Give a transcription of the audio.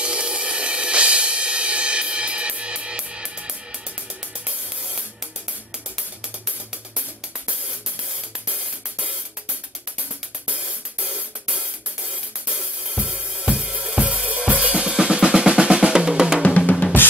(no speech)